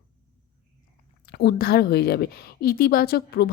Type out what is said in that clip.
উদ্ধার হয়ে যাবে। ইতিবাচক প্রভাব।